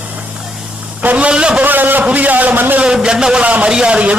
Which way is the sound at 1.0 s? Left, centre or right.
Right.